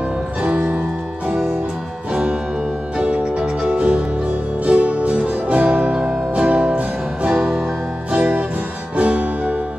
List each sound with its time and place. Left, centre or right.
3.0 s music: right
5.9 s music: centre
7.3 s music: centre
8.9 s music: right